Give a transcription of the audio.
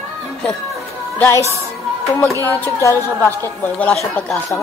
Guys, kung mag-YouTube channel sa basketball, wala siyang pag-asa.